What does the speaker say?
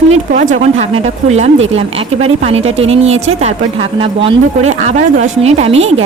Minute পর যখন ঢাকনাটা খুললাম, দেখলাম একেবারে পানিটা টেনে নিয়েছে। তারপর ঢাকনা বন্ধ করে আবারও 10 মিনিট আমি